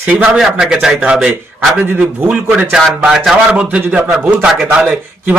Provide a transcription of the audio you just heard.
সেইভাবে আপনাকে চাইতে হবে। আপনি যদি ভুল করে চান বা চাওয়ার মধ্যে যদি আপনার ভুল থাকে তাহলে কিভাবে